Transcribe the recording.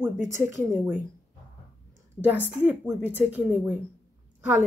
Will be taken away. Their sleep will be taken away.